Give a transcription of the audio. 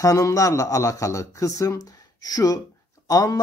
Tanımlarla alakalı kısım şu. Anlam.